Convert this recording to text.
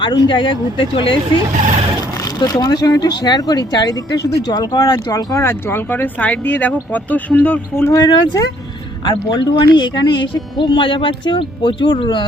দারুণ জায়গায় ঘুরতে চলে এসেছি। তো তোমাদের সঙ্গে একটু শেয়ার করি। চারিদিকটা শুধু জলকর আর জলকর, আর জলকরের সাইড দিয়ে দেখো কত সুন্দর ফুল হয়ে রয়েছে। আর বল্টুয়ানি এখানে এসে খুব মজা পাচ্ছে, প্রচুর।